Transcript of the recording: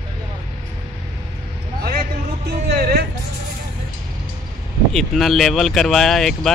अरे तुम रुक क्यों गए रे? इतना लेवल करवाया एक बार।